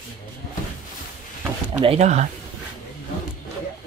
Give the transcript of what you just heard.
Em để đó hả?